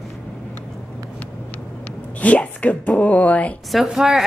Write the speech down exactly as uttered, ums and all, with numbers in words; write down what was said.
Yes, good boy. So far,